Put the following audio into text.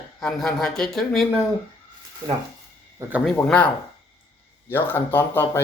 หั่นหั่นหั่นจักนิดนึงพี่น้องแล้วก็มีบักนาว เดี๋ยวขั้นตอนต่อไป